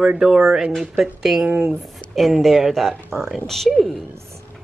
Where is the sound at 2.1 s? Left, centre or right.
Centre.